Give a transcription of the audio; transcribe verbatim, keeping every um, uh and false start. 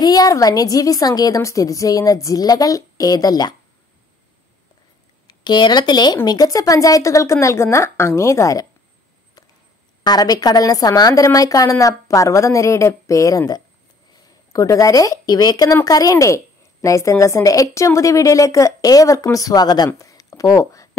പെരിയാർ വന്യജീവി സങ്കേതം സ്ഥിതി ചെയ്യുന്ന ജില്ലകൾ ഏതെല്ലാം? കേരളത്തിലെ മികച്ച പഞ്ചായത്തുകൾക്ക് നൽകുന്ന അംഗീകാരം. അറബിക്കടലിന് സമാന്തരമായി കാണുന്ന പർവ്വതനിരയുടെ പേരെന്ത്? കൂട്ടുകാരെ, ഇവയൊക്കെ നമുക്കറിയണ്ടേ? നൈസ് തിങ്കേഴ്സിന്റെ ഏറ്റവും പുതിയ വീഡിയോയിലേക്ക് ഏവർക്കും സ്വാഗതം. അപ്പോ